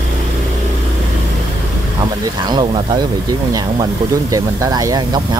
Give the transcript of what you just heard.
Mình đi thẳng luôn là tới cái vị trí ngôi nhà của mình. Cô chú anh chị mình tới đây á, góc ngã.